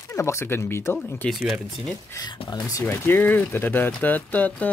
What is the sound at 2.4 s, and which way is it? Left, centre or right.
Speech, left.